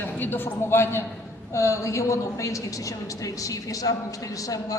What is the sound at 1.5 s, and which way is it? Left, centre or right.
A woman's voice, left.